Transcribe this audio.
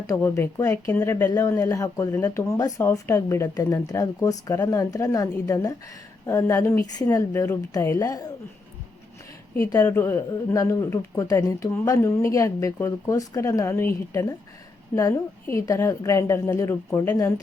ತಗೋಬೇಕು. ಯಾಕೆಂದರೆ ಬೆಲ್ಲವನ್ನೆಲ್ಲ ಹಾಕೋದ್ರಿಂದ ತುಂಬ ಸಾಫ್ಟ್ ಆಗಿಬಿಡುತ್ತೆ ನಂತರ. ಅದಕ್ಕೋಸ್ಕರ ನಂತರ ನಾನು ಇದನ್ನು ಮಿಕ್ಸಿನಲ್ಲಿ ರುಬ್ತಾ ಇಲ್ಲ, ಈ ಥರ ನಾನು ರುಬ್ಕೋತಾ ಇದ್ದೀನಿ. ತುಂಬ ನುಣ್ಣಗೆ ಆಗಬೇಕು, ಅದಕ್ಕೋಸ್ಕರ ನಾನು ಈ ಹಿಟ್ಟನ್ನು ನಾನು ಈ ಥರ ಗ್ರೈಂಡರ್ನಲ್ಲಿ ರುಬ್ಕೊಂಡೆ. ನಂತರ.